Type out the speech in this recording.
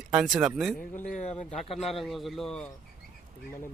আনছেন আপনি? এগুলি আমি ঢাকা নারায়ণগঞ্জ হলো মানে।